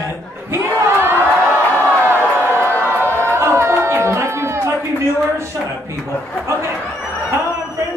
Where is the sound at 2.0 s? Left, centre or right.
Right.